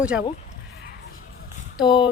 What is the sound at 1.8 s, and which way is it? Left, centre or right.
Speech, centre.